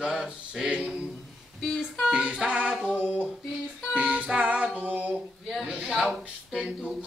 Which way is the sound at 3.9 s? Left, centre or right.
Centre.